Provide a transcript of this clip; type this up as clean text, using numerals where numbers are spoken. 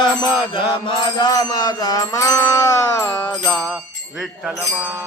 माझा माझा माझा माझा विठ्ठल.